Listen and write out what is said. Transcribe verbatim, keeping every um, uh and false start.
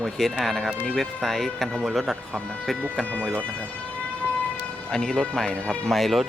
มวย เค เอส อาร์ นะครับอันนี้เว็บไซต์กันขโมยรถ .com นะ Facebook กันขโมยรถนะครับ อันนี้รถใหม่นะครับ ไมล์รถ